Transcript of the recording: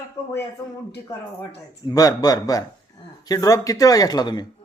होयाचं उलटी करावं वाटायचं. बर बर बर. हे ड्रॉप किती वेळा घेतला तुम्ही?